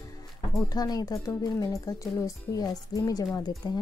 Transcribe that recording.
उठा नहीं था, तो फिर मैंने कहा चलो इसको ये आइसक्रीम ही जमा देते हैं।